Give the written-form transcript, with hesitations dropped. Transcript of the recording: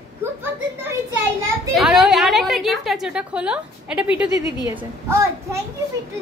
খুব পছন্দ হয়েছে। I love this. আর ওই আরেকটা গিফট আছে, ওটা খোলো। এটা পিটু দিদি দিয়েছে। ও, thank you Pitu.